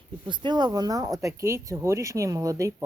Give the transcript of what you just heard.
І пустила вона отакий цьогорічній молодий.